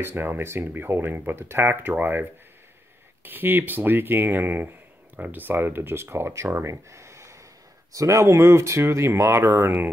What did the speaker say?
Now, and they seem to be holding, but the Tach drive keeps leaking, and I've decided to just call it charming. So now we'll move to the modern.